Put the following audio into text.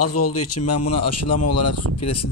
Az olduğu için ben buna aşılama olarak su piresi.